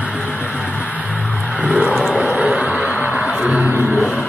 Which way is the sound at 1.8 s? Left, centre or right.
Centre.